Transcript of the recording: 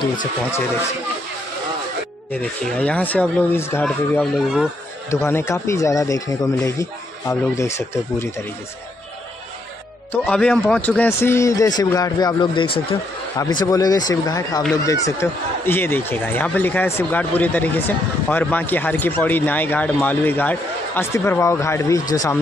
दूर से पहुँचे। देख सकते ये देखिएगा यहाँ से आप लोग इस घाट पे भी आप लोगों को दुकानें काफ़ी ज़्यादा देखने को मिलेगी, आप लोग देख सकते हो पूरी तरीके से। तो अभी हम पहुंच चुके हैं सीधे शिव घाट पे, आप लोग देख सकते हो। आप इसे बोलोगे शिव घाट, आप लोग देख सकते हो। ये देखिएगा यहाँ पे लिखा है शिव घाट पूरी तरीके से। और बाकी हर की पौड़ी, नाई घाट, मालवी घाट, अस्थि प्रभाव घाट भी जो सामने।